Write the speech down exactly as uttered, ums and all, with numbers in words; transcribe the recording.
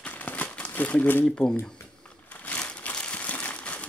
Честно говоря, не помню.